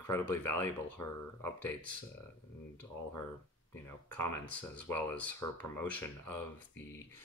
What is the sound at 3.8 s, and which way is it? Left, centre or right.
Speech, centre.